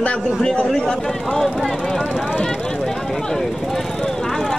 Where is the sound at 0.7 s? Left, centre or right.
Centre.